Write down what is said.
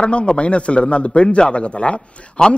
உங்க மைனஸ்ல இருந்து அந்த பெண் ஜாதகத்துல.